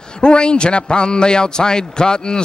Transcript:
Ranging up on the outside, Cotton.